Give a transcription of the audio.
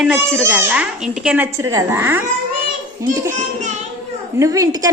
నచ్చురు కదా, ఇంటికే నచ్చురు కదా, ఇంటికే నువ్వు ఇంటికే.